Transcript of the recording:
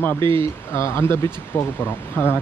அப்படி அந்த பீச்சுக்கு போக போகிறோம். அதை நான்